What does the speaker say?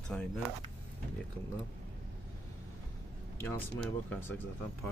Detaylı yakından. Yansımaya bakarsak zaten.